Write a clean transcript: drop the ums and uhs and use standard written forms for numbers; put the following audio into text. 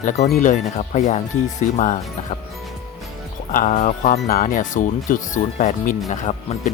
แล้วก็นี่เลยนะครับผ้ายางที่ซื้อมานะครับ ความหนาเนี่ย 0.08 มิลนะครับมันเป็น